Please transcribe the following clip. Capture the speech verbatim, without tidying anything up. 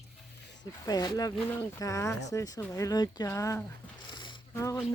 สิบแปดแล้วพี่น้องจ้าสวยๆเลยจ้า เอา.